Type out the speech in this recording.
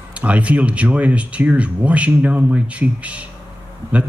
I feel joyous tears washing down my cheeks. Let